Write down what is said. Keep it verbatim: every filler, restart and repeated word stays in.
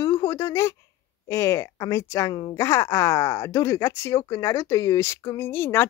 うほどね、えー、アメちゃんが、あ、ドルが強くなるという仕組みになっ